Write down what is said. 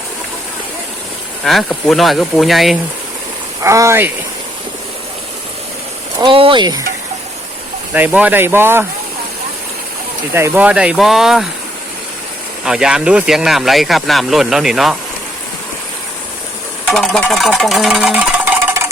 ฮะกระปูน้อยกระปูใหญ่ อ้อย โอ้ย ได้บ่ได้บ่ สิได้บ่ได้บ่ เอายามดูเสียงน้ำไหลครับน้ำล้นเนาะนี่เนาะ ปองปองปองปองปอง